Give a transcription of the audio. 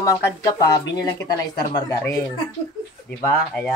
Tumangkad ka pa, binilan kita ng Star Margarine. Di ba? Ayan.